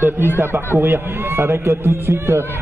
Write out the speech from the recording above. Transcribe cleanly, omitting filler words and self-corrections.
De piste à parcourir avec tout de suite.